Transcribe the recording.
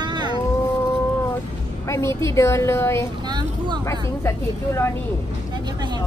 โอ้ ไม่มีที่เดินเลย น้ำท่วม มาสิงสถิตอยู่รอนี่ แล้วเดี๋ยวไปแหง